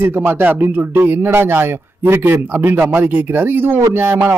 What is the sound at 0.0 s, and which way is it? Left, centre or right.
A man's voice, right.